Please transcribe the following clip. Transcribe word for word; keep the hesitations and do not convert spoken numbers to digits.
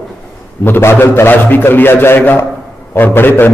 मुतबादल तलाश भी कर लिया जाएगा और बड़े पैमाने।